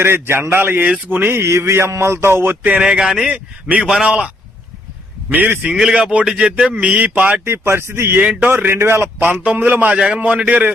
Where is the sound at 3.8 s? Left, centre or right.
Centre.